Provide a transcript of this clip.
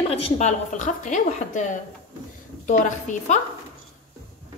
ما غاديش نبالغوا في الخفق، غير واحد الدورة خفيفة.